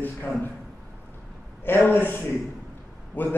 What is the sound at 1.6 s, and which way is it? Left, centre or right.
A man's voice, left.